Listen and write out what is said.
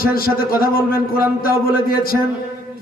সাথে কথা বলবেন, কোরআন তাও বলে দিয়েছেন।